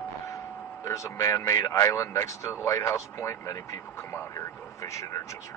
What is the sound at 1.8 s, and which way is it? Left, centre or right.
Speech, left.